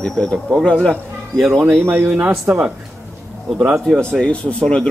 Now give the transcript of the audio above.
Petog poglavlja, jer one imaju i nastavak. Obratio se Isus onoj.